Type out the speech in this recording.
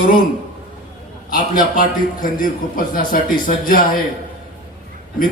करून आपल्या पाठीत खंजीर खुपसण्यासाठी सज्ज आहे. मी.